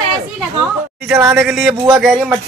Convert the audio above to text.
जलाने के लिए बुआ कह रही है।